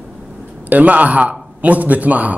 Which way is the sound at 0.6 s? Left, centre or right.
Right.